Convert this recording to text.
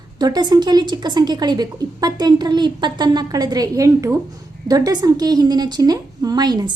ದೊಡ್ಡ ಸಂಖ್ಯೆಯಲ್ಲಿ ಚಿಕ್ಕ ಸಂಖ್ಯೆ ಕಳಿಬೇಕು. 28ರಲ್ಲಿ 20ನ್ನು ಕಳೆದ್ರೆ 8. ದೊಡ್ಡ ಸಂಖ್ಯೆಯ ಹಿಂದಿನ ಚಿಹ್ನೆ ಮೈನಸ್.